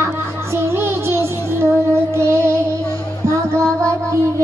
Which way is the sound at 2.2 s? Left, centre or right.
Right.